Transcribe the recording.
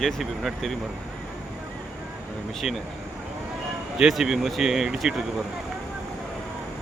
JCB முன்னாடி தெரியும் பாருங்க. அந்த machine, JCB machine இடிச்சிட்டு இருக்கு பாருங்க.